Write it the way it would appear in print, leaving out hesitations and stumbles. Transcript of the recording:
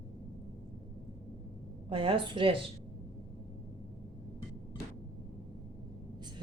Bayağı sürer.